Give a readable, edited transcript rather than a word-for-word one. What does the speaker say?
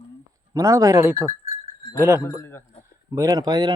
म्हणा बाहेर आलं इथं. बैलानं पाय दिला.